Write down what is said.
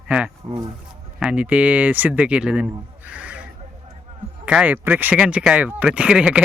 आणि ते सिद्ध केलं त्यांनी. काय प्रेक्षकांची काय प्रतिक्रिया काय?